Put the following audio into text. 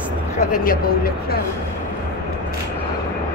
עכשיו הם יבואו לכאן.